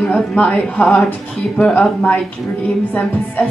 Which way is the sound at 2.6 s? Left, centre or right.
Left.